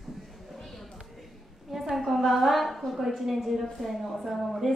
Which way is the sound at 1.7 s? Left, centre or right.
Centre.